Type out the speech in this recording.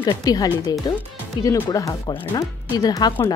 ಗಟ್ಟಿ ಹಾಲಿದೆ ಇದು, ಇದನ್ನು ಕೂಡ ಹಾಕ್ಕೊಳ್ಳೋಣ. ಇದನ್ನು ಹಾಕ್ಕೊಂಡು.